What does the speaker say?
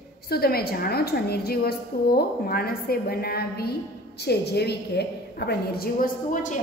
શું તમે જાણો છો નિર્જીવ વસ્તુઓ માણસે બનાવી છે? જેવી કે આપણે નિર્જીવ વસ્તુઓ છે.